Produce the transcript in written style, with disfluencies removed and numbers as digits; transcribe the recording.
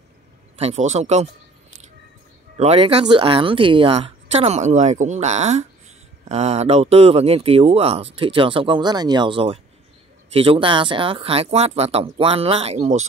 Thành phố Sông Công. Nói đến các dự án thì chắc là mọi người cũng đã đầu tư và nghiên cứu ở thị trường Sông Công rất là nhiều rồi. Thì chúng ta sẽ khái quát và tổng quan lại một số.